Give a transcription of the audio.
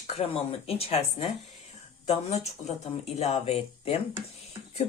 Kremamın içerisine damla çikolatamı ilave ettim. Küp.